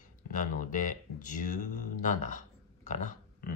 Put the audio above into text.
なので、17かな。